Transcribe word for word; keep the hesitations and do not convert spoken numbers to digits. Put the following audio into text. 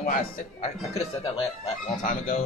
Why I said I, I could have said that la- la- long time ago.